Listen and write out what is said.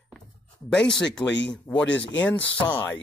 Basically, what is inside